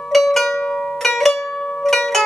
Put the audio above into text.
(no speech)